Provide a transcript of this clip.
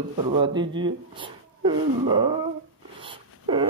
करवा दीजिए। अल्लाह।